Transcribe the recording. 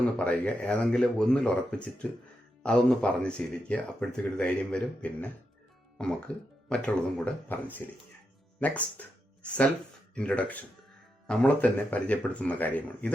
പറയുക. ഏതെങ്കിലും ഒന്നിൽ ഉറപ്പിച്ചിട്ട് അതൊന്ന് പറഞ്ഞ് ശീലിക്കുക. അപ്പോഴത്തേക്കൊരു ധൈര്യം വരും. പിന്നെ നമുക്ക് മറ്റുള്ളതും കൂടെ പറഞ്ഞ് ശീലിക്കുക. Next, self introduction. നമ്മളെ തന്നെ പരിചയപ്പെടുത്തുന്ന കാര്യമാണ്. ഇത്.